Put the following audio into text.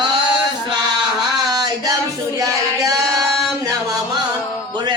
સ્વાહા. ઇદમ સૂર્યાય ઇદમ નમઃ. બોલો.